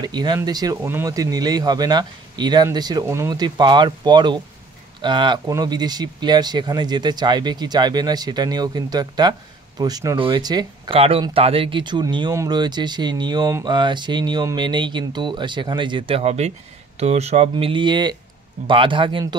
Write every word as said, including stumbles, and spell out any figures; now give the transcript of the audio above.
Iran দেশের অনুমতি নিলেই হবে না, ইরান দেশের অনুমতি পাওয়ার পরও কোনো বিদেশি প্লেয়ার সেখানে যেতে চাইবে কি চাইবে না সেটা নিয়েও কিন্তু একটা প্রশ্ন রয়েছে, কারণ তাদের কিছু নিয়ম রয়েছে, সেই নিয়ম সেই নিয়ম মেনেই কিন্তু সেখানে যেতে হবে। তো সব মিলিয়ে বাধা কিন্তু।